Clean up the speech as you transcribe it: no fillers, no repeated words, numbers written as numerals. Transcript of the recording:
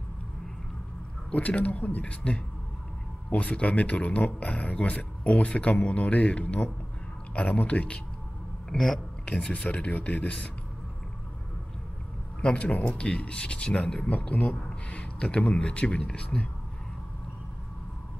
こちらの方にですね、大阪メトロの、ごめんなさい、大阪モノレールの荒本駅が建設される予定です。もちろん大きい敷地なんで、この建物の一部にですね、